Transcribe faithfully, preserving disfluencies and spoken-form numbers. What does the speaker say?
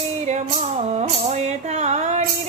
મંદિરમાં હોય થાળી.